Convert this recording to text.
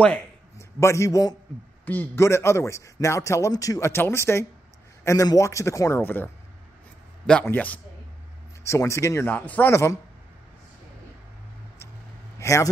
Way, but he won't be good at other ways. Now tell him to stay, and then walk to the corner over there. That one, yes. So once again, you're not in front of him. Have